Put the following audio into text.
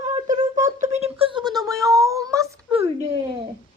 Her tarafı battı benim kızımın ama ya olmaz ki böyle.